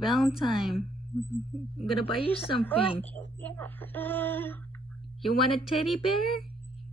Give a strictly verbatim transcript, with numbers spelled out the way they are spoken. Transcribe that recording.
Valentine. I'm gonna buy you something. You want a teddy bear?